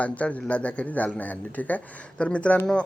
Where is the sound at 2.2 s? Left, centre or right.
Left.